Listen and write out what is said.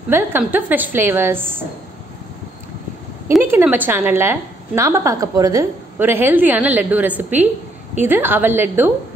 Welcome to Fresh Flavours. இன்னைக்கு நம்ம சேனலில் நாம் பார்க்க போகிறது ஒரு ஹெல்தியான லட்டு ரெசிபி. இது அவல் லட்டு.